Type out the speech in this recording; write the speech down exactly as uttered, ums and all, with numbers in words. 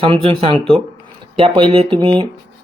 समजून सांगतो. त्या पहिले तुम्ही.